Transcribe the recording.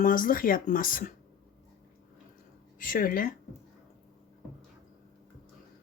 Mazlık yapmasın. Şöyle.